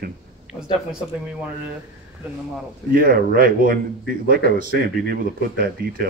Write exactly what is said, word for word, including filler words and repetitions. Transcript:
It was definitely something we wanted to put in the model too. Yeah, right. Well, and be, like I was saying, being able to put that detail.